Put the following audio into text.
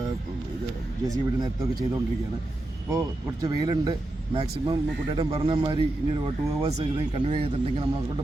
ഇത് JCB നേരത്തൊക്കെ ചെയ്തുകൊണ്ടിരിക്കുകയാണ്. ഇപ്പോൾ കുറച്ച് വെയിലുണ്ട്. മാക്സിമം കുട്ടേട്ടൻ പറഞ്ഞ മാതിരി ഇനി ഒരു 2 hours ഇത് കണ്ടിന്യൂ ചെയ്തിട്ടുണ്ടെങ്കിൽ നമ്മളെ കൊണ്ട്.